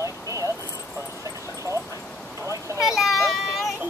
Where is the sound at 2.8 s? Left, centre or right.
Centre.